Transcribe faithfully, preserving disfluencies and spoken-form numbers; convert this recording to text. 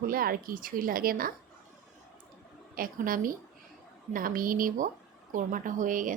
হলে আর কিছুই লাগে না। এখন আমি নামিয়ে নিব, কোরমাটা হয়ে গেছে।